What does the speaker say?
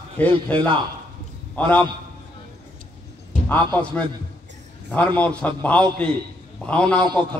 खेल खेला और अब आपस में धर्म और सद्भाव की भावनाओं को।